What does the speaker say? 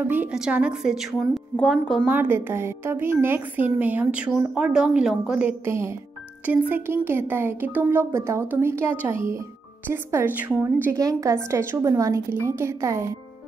तभी अचानक से छून गॉन को मार देता है। तभी नेक्स्ट सीन में हम छून और डोंग इलोंग को देखते हैं, जिनसे किंग कहता है कि तुम लोग बताओ तुम्हें क्या चाहिए, जिस पर छून जिगेंग का स्टैचू बनवाने के लिए कहता है।